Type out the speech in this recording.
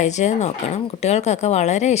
ചെയ്ത് നോക്കണം. കുട്ടികൾക്കൊക്കെ വളരെ.